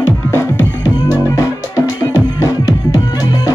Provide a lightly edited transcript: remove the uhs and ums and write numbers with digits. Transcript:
(no speech)